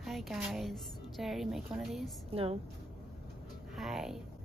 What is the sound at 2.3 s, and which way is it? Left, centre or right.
Speech, centre.